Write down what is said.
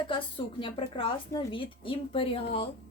Така сукня прекрасна від Imperial.